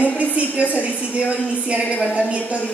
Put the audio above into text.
En un principio se decidió iniciar el levantamiento de